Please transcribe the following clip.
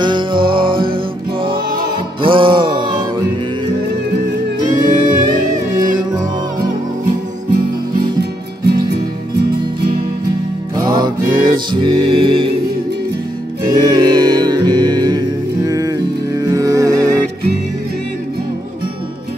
ʻa e mataʻi ʻilo. Ka ke siʻi liʻekina.